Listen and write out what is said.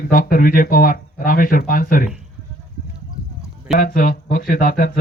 Doctor Vijay Pawar, Rameshwar Pansare यांचं बक्षीसदात्यांचं.